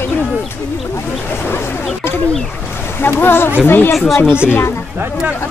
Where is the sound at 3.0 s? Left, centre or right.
Left.